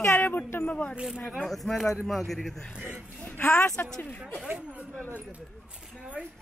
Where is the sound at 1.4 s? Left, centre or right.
Centre.